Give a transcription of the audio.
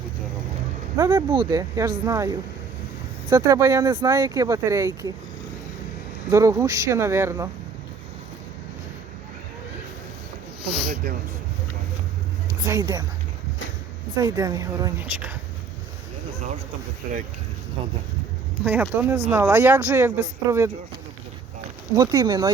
Буде робота. Да де буде, я ж знаю. Це треба, я не знаю, які батарейки. Дорогущі, напевно. Там зайдемо. Зайдемо. Зайдемо, Ігоронечка. Я не знав, що там батарейки треба. Ну я то не знала. А як же, як безпровідно? Чого ж воно буде питати? Вот именно.